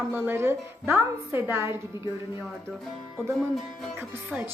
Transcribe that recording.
Damlaları dans eder gibi görünüyordu. Odamın kapısı.